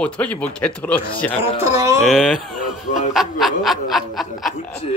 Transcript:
털기 뭐 개털어, 씨. 털어 털어. 예. 좋아하는 친구. 자, 구찌.